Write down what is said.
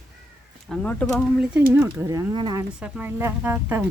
അങ്ങോട്ട് പോകാൻ വിളിച്ച് ഇങ്ങോട്ട് വരും. അങ്ങനെ അനുസരണ ഇല്ലാത്ത.